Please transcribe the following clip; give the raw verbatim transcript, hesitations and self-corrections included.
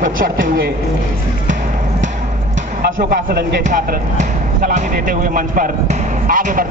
चढ़ते हुए अशोका सदन के छात्र सलामी देते हुए मंच पर आगे बढ़ते।